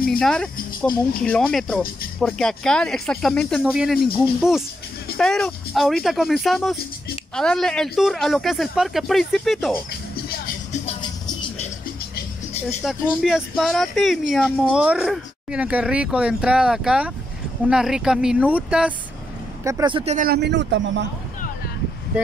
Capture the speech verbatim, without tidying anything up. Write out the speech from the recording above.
Caminar como un kilómetro, porque acá exactamente no viene ningún bus. Pero ahorita comenzamos a darle el tour a lo que es el Parque Principito. Esta cumbia es para ti, mi amor. Miren qué rico de entrada acá. Unas ricas minutas. ¿Qué precio tienen las minutas, mamá?